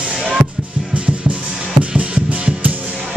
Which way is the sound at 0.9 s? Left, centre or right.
Right.